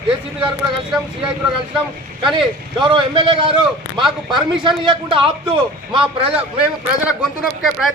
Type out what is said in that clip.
ACP గారు కూడా కలిసినాం, CI కూడా కలిసినాం. కానీ గౌరవ ఎమ్మెల్యే గారు మాకు పర్మిషన్ ఇవ్వకుండా ఆపుతూ మేము ప్రజల గొంతు నొక్కే ప్రయత్నం.